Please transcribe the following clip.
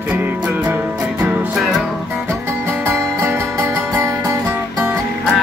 Take a look at yourself.